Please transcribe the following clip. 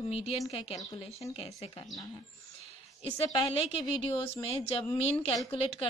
Median का calculation कैसे करना है। इससे पहले के वीडियोस में जब मीन कैलकुलेट कर।